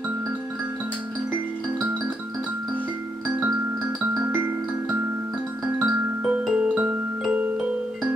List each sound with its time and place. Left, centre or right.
4.0 s music: centre